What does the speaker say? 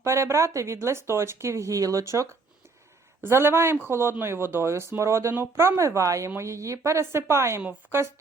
Перебрати від листочків, гілочок. Заливаємо холодною водою смородину, промиваємо її, пересипаємо в каструлю.